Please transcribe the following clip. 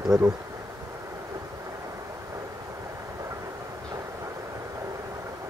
Little.